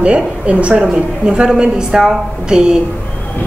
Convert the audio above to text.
The environment. The environment is now the